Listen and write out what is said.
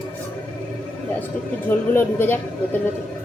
Just একটু ঝোলগুলো ঢুকে যাক ভেতর ভেতর।